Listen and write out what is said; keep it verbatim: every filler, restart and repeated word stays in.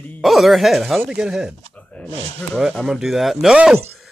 Oh, they're ahead. How did they get ahead? I don't know. But I'm gonna do that. No!